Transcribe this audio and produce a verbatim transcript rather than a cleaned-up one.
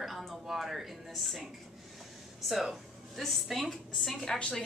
On the water in this sink. So this sink, sink actually